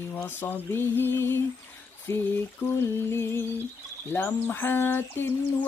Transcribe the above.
Wa sahbihi fi kulli lamhatin.